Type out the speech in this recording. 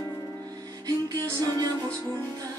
En que soñamos juntas.